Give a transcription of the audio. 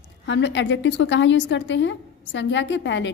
हम लोग एडजेक्टिव्स को कहाँ यूज़ करते हैं? संज्ञा के पहले।